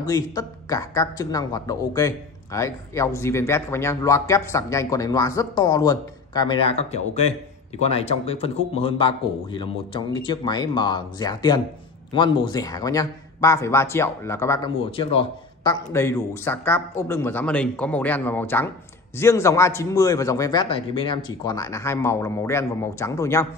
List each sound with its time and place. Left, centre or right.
0.0 s speech: centre
14.9 s speech: left